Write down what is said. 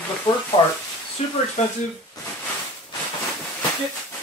The first part, super expensive. Get.